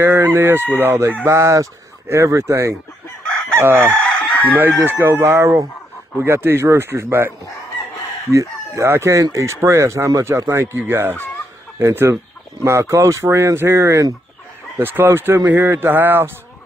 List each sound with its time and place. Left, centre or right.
0.0 s speech: right
4.0 s chicken: centre
4.6 s speech: right
5.2 s speech: right
8.3 s speech: right